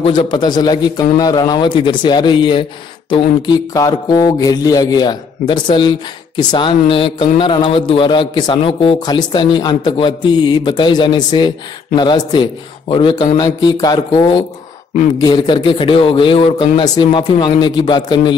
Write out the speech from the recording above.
को जब पता चला कि कंगना राणावत इधर से आ रही है तो उनकी कार को घेर लिया गया। दरअसल किसान कंगना राणावत द्वारा किसानों को खालिस्तानी आतंकवादी बताए जाने से नाराज थे और वे कंगना की कार को घेर करके खड़े हो गए और कंगना से माफी मांगने की बात करने।